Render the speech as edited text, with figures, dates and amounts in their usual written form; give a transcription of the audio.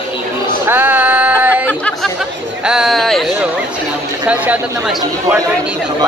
Hi! Hi! Hello. Shoutout naman, Walker TV.